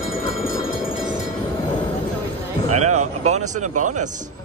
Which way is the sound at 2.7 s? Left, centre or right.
Right.